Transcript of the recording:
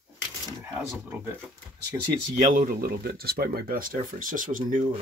And it has a little bit. As you can see, it's yellowed a little bit despite my best efforts. This was new.